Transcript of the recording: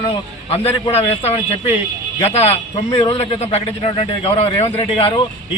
అందరికీ కూడా వేస్తామని చెప్పి గత 9 రోజుల క్రితం ప్రకటించినటువంటి గౌరవ రేవంత్ రెడ్డి గారు.